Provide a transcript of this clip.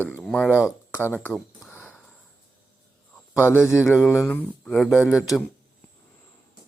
മഴ കനക്കും. പല ജില്ലകളിലും റെഡ് അലർട്ടും.